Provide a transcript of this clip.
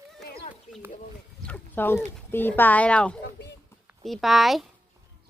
2 ปีปลายแล้ว ปีปลาย